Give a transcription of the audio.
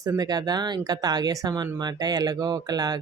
కదా, ఇంకా తాగేసామన్నమాట ఎలాగో ఒకలాగా.